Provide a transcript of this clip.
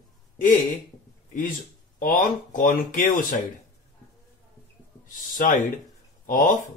A is on concave side of.